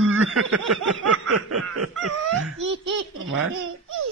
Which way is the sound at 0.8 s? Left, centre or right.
Right.